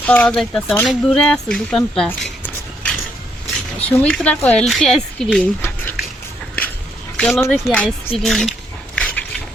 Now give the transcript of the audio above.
পাওয়া যাইতাছে, অনেক দূরে আছে দোকানটা। Sumitra quality ice cream. চলো দেখি আইসক্রিম।